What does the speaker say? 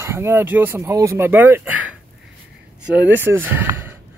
I'm gonna drill some holes in my boat. So this is